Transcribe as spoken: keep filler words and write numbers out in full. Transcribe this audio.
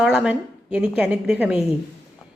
Solomon എനിക്ക് അനുഗ്രഹമേകി.